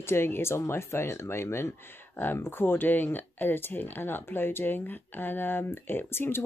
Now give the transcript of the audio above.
Doing is on my phone at the moment, recording, editing and uploading, and it seemed to